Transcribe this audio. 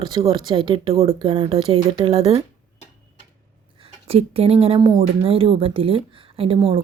കുറച്ച് കുറച്ചായിട്ട് ഇട്ട് കൊടുക്കുകയാണ് കേട്ടോ ചെയ്തിട്ടുള്ളത്. ചിക്കൻ ഇങ്ങനെ മൂടുന്ന രൂപത്തിൽ അതിന്റെ മുകളിൽ.